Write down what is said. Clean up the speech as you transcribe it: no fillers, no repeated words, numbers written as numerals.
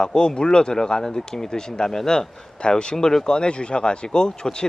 물러 들어가는 느낌이 드신다면은 다육식물을 꺼내 주셔가지고 조치를.